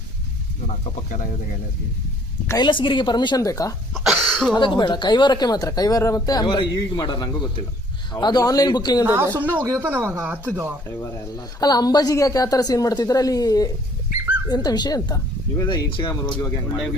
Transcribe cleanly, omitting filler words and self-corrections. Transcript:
ನೋಡು, ಅಕ್ಕಪಕ್ಕ ಎಲ್ಲ ಇದೆ ಕೈಲಾಸಗಿರಿ. ಕೈಲಾಸಗಿರಿಗೆ ಪರ್ಮಿಷನ್ ಬೇಕಾ? ಅದಕ್ಕೂ ಬೇಡ, ಕೈವಾರಕ್ಕೆ ಮಾತ್ರ. ಕೈವಾರ ಮತ್ತೆ ಕೈವಾರ ಈಗ ಮಾಡೋರು ನಂಗೂ ಗೊತ್ತಿಲ್ಲ. ಅದು ಆನ್ಲೈನ್ ಬುಕ್ಕಿಂಗ್ ಅಂತ ಇದೆ. ನಾವು ಸುಮ್ಮನೆ ಹೋಗಿರುತ್ತೆ ನಾವಾಗ ಹತ್ತಿದ್ದು. ಕೈವಾರ ಎಲ್ಲ. ಅಲ್ಲ, ಅಂಬಾಜಿಗೆ ಯಾಕೆ ಆ ಥರ ಸೀನ್ ಮಾಡ್ತಿದ್ರೆ ಅಲ್ಲಿ? ಎಂತ ವಿಷಯ ಅಂತ? ಇವಾಗ ಇನ್ಸ್ಟಾಗ್ರಾಮ್ ಹೋಗಿ ಹೋಗಿ ಹಂಗ್.